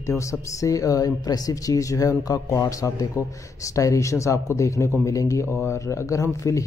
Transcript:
तो सबसे इम्प्रेसिव चीज़ जो है उनका क्वार्ट्स, आप देखो स्टायरेशंस आपको देखने को मिलेंगी। और अगर हम फिल